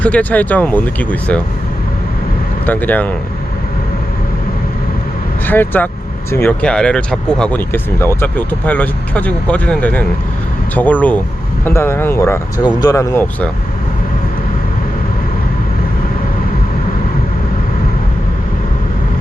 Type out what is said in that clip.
크게 차이점은 못 느끼고 있어요. 일단 그냥 살짝 지금 이렇게 아래를 잡고 가곤 있겠습니다. 어차피 오토파일럿이 켜지고 꺼지는 데는 저걸로 판단을 하는 거라 제가 운전하는 건 없어요.